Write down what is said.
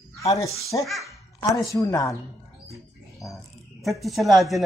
Arè Syekh, arè Sunan. Nah, dhâddhi salajâna.